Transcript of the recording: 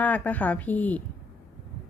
ากนะคะพี่